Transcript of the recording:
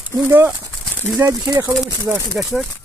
Burada güzel bir şey yakalamışız arkadaşlar.